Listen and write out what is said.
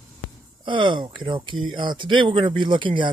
Okie dokie. Today we're going to be looking at